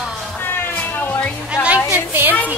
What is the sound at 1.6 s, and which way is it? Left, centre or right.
Music, left.